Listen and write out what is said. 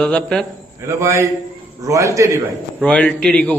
দাদা আপনার? এটা ভাই রয়্যাল টেডি ভাই। Royal teddy.